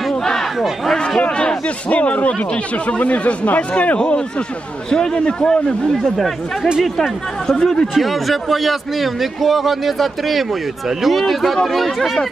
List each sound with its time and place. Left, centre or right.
0.2 s crowd: centre
1.3 s speech: left
4.9 s speech: centre
7.9 s a man's voice: centre